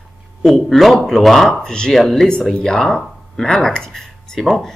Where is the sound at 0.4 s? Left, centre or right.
Centre.